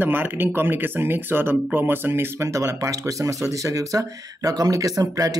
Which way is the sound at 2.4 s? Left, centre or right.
Right.